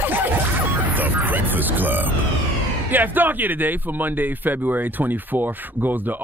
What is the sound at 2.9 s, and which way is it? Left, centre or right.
Speech, right.